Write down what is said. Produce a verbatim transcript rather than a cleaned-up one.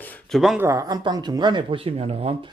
주방과 안방 중간에 보시면은.